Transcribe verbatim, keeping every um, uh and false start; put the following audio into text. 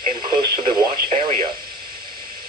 And close to the watch area.